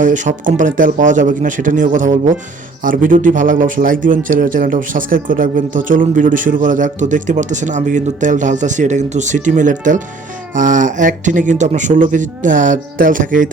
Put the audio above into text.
সব কোম্পানির তেল পাওয়া যাবে কিনা সেটা নিয়েও কথা বলবো। আর ভিডিওটি ভালো লাগলে অবশ্যই লাইক দিবেন, চ্যানেলটা সাবস্ক্রাইব করে রাখবেন। তো চলুন ভিডিওটি শুরু করা যাক। তো দেখতে পারতেছেন আমি কিন্তু তেল ঢালতেছি, এটা কিন্তু সিটি মিলের তেল। এক টিনে কিন্তু আপনার 16 কেজি তেল থাকে। এই।